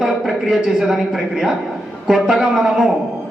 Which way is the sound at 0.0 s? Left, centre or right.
Centre.